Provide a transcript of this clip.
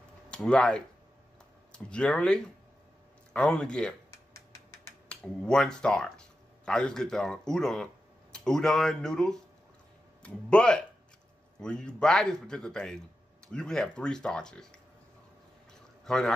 Like, generally, I only get one starch. I just get the udon noodles. But when you buy this particular thing, you can have 3 starches. Honey, I